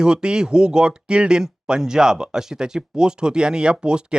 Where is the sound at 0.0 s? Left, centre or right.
Right.